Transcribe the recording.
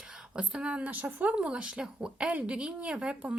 Основна наша формула шляху L дорівнює V.